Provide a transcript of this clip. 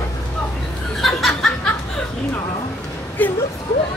It looks good.